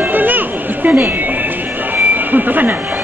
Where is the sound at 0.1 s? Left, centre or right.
Right.